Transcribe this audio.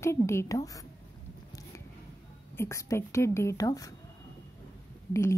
Expected date of delivery.